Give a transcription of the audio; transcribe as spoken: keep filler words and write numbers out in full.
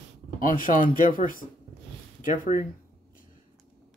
Alshon Jeffery, Jeffrey.